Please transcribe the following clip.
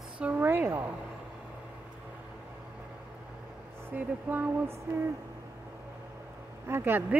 Sorrel. See the flowers here? I got